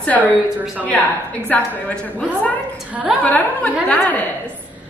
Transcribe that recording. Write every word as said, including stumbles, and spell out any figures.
So, fruits or something. Yeah, exactly, which it looks like. Ta-da. But I don't know what that is.